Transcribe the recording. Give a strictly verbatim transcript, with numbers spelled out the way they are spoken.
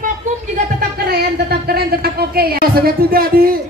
Mokum juga tetap keren, tetap keren, tetap oke ya. Biasanya tidak di.